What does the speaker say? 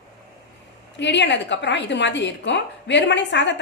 Ready ஆனதுக்கப்புறம் இது மாதிரி இருக்கும். வெறுமனே சாதத்தை.